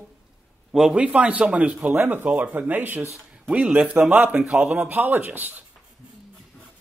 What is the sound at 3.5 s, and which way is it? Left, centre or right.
A man's voice, right.